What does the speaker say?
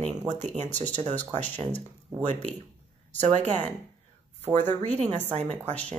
What the answers to those questions would be. So again, for the reading assignment question,